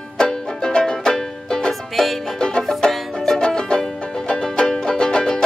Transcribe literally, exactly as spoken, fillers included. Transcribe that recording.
Is baby be friends with you.